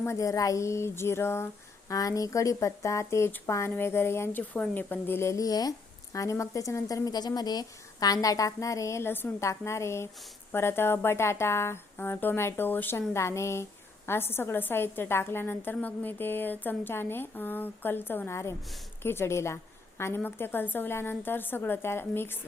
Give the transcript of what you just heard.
मध्ये राई, जिरं आणि कढीपत्ता, तेजपान वगैरे यांची फोडणी पण दिलेली आहे. आणि मग त्याच्यानंतर मी त्याच्यामध्ये कांदा टाकणार आहे, लसूण टाकणार आहे, परत बटाटा, टोमॅटो, शेंगदाणे असं सगळं साहित्य टाकल्यानंतर मग मी ते चमच्याने कलचवणार आहे खिचडीला. आणि मग ते कलचवल्यानंतर सगळं त्या मिक्स.